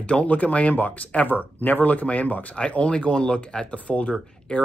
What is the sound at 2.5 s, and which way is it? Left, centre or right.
Speech, left.